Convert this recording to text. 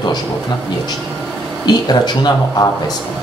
Doživotna liječenja. I računamo A beskonačno.